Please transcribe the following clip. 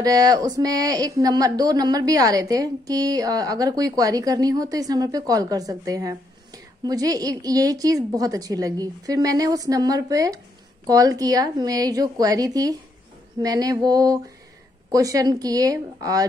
और उसमें एक नंबर, दो नंबर भी आ रहे थे कि अगर कोई क्वेरी करनी हो तो इस नंबर पे कॉल कर सकते हैं। मुझे यही चीज़ बहुत अच्छी लगी। फिर मैंने उस नंबर पे कॉल किया, मेरी जो क्वेरी थी मैंने वो क्वेश्चन किए।